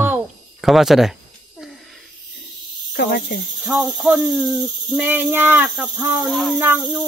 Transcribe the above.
ເຂົາວ່າຈັ່ງໃດ? ເຂົາວ່າຈັ່ງໃດ? ສອງຄົນແມ່ຍ່າກັບເຮົານັ່ງຢູ່